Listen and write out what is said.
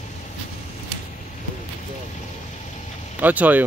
I'll tell you.